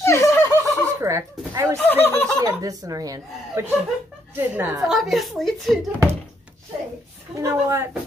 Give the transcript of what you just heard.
She's correct. I was thinking she had this in her hand, but she did not. It's obviously two different shapes. You know what?